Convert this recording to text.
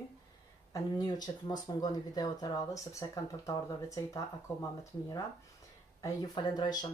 Në mënyrë që të mos mungoni videot e radhës, sepse kanë për të ardhur receta akoma më të mira. Ju falenderoj shumë.